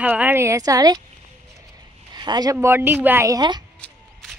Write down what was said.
हमारे हैं सारे। आज हम मॉर्निंग में आए हैं।